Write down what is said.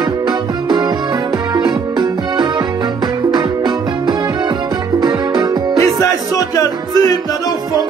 Insay soja tim, na de wi fɔm